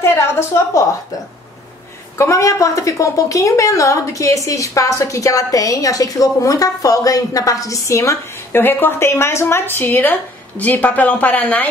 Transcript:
Lateral da sua porta. Como a minha porta ficou um pouquinho menor do que esse espaço aqui que ela tem, eu achei que ficou com muita folga na parte de cima, eu recortei mais uma tira de papelão Paraná.